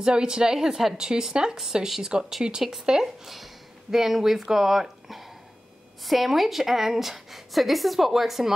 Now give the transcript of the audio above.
Zoe today has had 2 snacks, so she's got 2 ticks there. Then we've got sandwich, and so this is what works in my